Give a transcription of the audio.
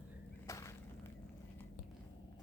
(no speech)